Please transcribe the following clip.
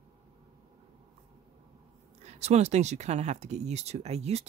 It's one of those things you kind of have to get used to. I used